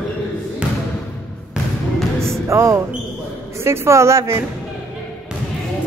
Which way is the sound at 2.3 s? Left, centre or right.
Right.